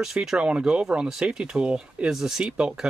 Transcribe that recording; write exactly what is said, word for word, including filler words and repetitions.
First feature I want to go over on the safety tool is the seatbelt cut.